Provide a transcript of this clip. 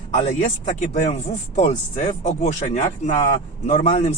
Ale jest takie BMW w Polsce w ogłoszeniach na normalnym